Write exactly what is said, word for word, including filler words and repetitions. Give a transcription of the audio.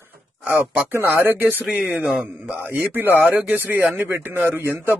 ఆ పక్కన ఆరోగ్యశ్రీ, ఏపీలో ఆరోగ్యశ్రీ అన్ని పెట్టినారు. ఎంత.